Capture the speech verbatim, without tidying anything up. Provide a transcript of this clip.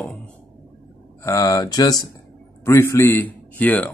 Uh, just briefly here.